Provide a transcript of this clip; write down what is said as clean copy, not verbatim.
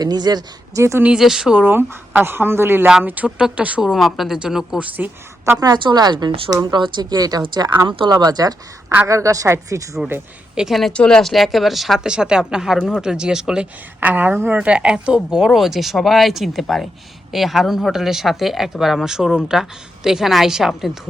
নিজের যেহেতু নিজের শোরুম, আলহামদুলিল্লাহ আমি ছোট্ট একটা শোরুম আপনাদের জন্য করছি। তো আপনারা চলে আসবেন। শোরুমটা হচ্ছে কি, এটা হচ্ছে আমতলা বাজার, আগারগাঁ 60 ফিট রোডে। এখানে চলে আসলে একেবারে সাথে সাথে আপনার হারুন হোটেল জিজ্ঞেস করলে, আর হারুন হোটেলটা এত বড় যে সবাই চিনতে পারে। এই হারুন হোটেলের সাথে একেবারে আমার শোরুমটা। তো এখানে আইসা আপনি।